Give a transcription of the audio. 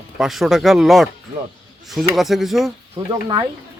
500 টাকার লট। লট। সুযোগ আছে কিছু? সুযোগ নাই।